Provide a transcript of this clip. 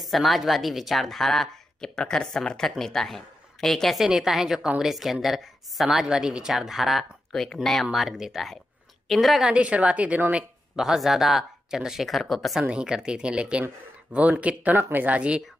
समाजवादी विचारधारा के प्रखर समर्थक नेता हैं। एक ऐसे नेता हैं जो कांग्रेस के अंदर समाजवादी विचारधारा को एक नया मार्ग देता है। इंदिरा गांधी शुरुआती दिनों में बहुत ज़्यादा चंद्रशेखर को पसंद नहीं करती थी, लेकिन वो उनकी तुनक मिजाजी।